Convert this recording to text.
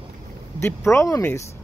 The problem is